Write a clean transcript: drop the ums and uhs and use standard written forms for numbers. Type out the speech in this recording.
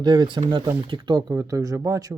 Дивиться мене там у Тіктокові, той вже бачив.